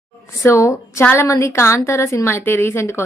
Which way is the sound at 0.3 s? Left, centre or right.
Left.